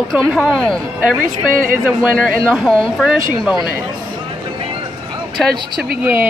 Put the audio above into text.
Welcome home. Every spin is a winner in the home furnishing bonus. Touch to begin.